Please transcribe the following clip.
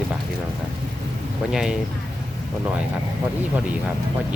บาทพี่น้องครับ บ่ใหญ่ บ่น้อยครับ พอดีพอดีครับพอกิน